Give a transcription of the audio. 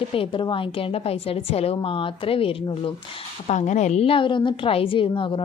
Paper വാങ്ങിക്കേണ്ട പൈസയുടെ ചിലവ് മാത്രമേ വരുന്നുള്ളൂ. അപ്പം അങ്ങനെ എല്ലാവരും ഒന്ന് ട്രൈ ചെയ്ത് നോക്കണം.